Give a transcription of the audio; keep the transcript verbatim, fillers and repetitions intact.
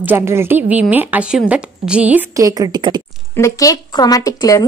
Generality, we may assume that G is K critical. இந்த K குரோமேட்டிக்ல இருந்து.